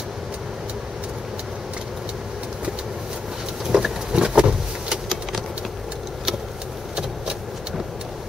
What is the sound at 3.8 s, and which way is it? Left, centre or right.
Patter, centre.